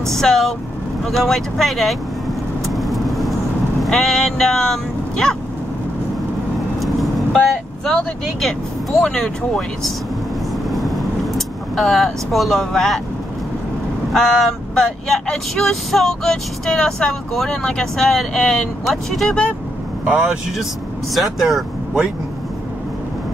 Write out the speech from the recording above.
So we're gonna wait till payday. And, yeah. But Zelda did get 4 new toys. Spoiler alert. But yeah, and she was so good. She stayed outside with Gordon, like I said. And what'd she do, babe? She just sat there waiting.